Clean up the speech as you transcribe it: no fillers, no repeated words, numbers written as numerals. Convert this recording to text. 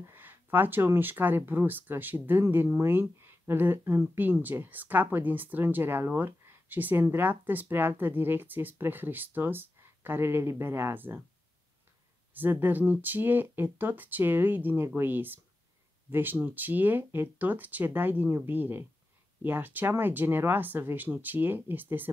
Face o mișcare bruscă și, dând din mâini, îl împinge, scapă din strângerea lor și se îndreaptă spre altă direcție, spre Hristos, care le eliberează. Zădărnicie e tot ce îi din egoism, veșnicie e tot ce dai din iubire, iar cea mai generoasă veșnicie este să